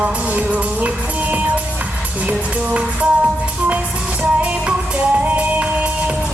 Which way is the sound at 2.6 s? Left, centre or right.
Right.